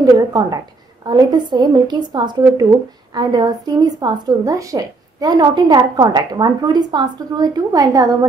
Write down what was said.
Direct contact. Let us say milk is passed through the tube and steam is passed through the shell. They are not in direct contact. One fluid is passed through the tube while the other one